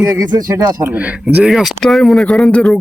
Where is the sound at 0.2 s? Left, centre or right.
Right.